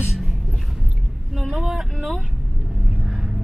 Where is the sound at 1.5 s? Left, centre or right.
Centre.